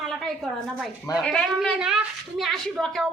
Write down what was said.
मला काही कळना बाई. तुम्ही ना, तुम्ही अशी डोक्यावर.